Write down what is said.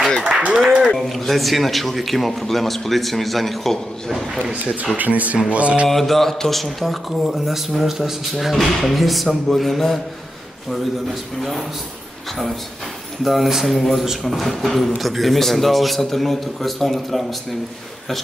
Lec je inače uvijek imao problema s policijom i zadnjih koliko? Zadnjih par mjeseci uopće nisi imao vozačku. Da, točno tako, ne smijem reći da sam sve radio, pa nisam, bolje ne. Ovaj video ne smijem javnost, šalim se. Da, nisam imao vozačku ono tako dugo. I mislim da ovo sad trenutak koji stvarno trebamo snimiti.